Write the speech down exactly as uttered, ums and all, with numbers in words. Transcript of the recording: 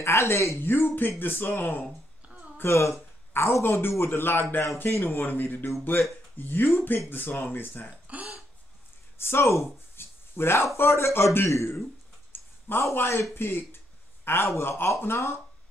I let you pick the song because I was gonna do what the Lockdown Kingdom wanted me to do, but you picked the song this time. So, without further ado, my wife picked I Will All no.